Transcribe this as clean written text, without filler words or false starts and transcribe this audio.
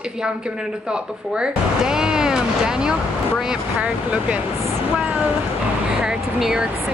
If you haven't given it a thought before. Damn, Daniel. Bryant Park looking swell. Heart of New York City.